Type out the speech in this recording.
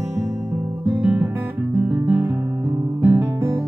(no speech)